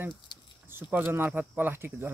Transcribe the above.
Super zone मार्फत plastic झोला।